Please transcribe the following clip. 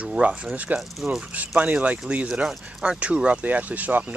Rough, and it's got little spiny-like leaves that aren't too rough. They actually soften.